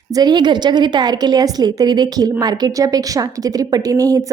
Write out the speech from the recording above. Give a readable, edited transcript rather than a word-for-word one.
जरी हे घरच्या घरी तयार केले असले तरी देखील मार्केटच्या पेक्षा कितीतरी पटीने हे.